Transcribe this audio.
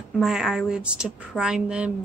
my eyelids to prime them.